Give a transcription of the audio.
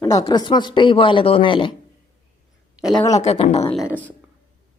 കണ്ടോ, Christmas tree പോലെ തോന്നിയല്ലേ? ഇലകളൊക്കെ കണ്ടോ, നല്ല രസം.